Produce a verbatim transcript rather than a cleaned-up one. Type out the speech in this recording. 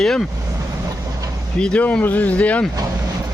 Videomuzu izleyen.